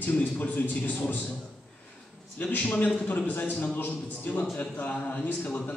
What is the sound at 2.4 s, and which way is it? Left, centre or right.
A man's voice, left.